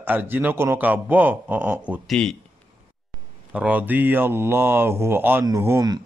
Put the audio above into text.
Arijinɛ kɔnɔ ka bɔ, o tɛ yen. Radiyallahu anhum.